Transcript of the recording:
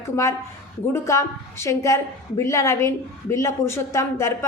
కుమార్, గుడుక శంకర్, బిల్ల నవీన్, బిల్ల పురుషోత్తం, దర్ప.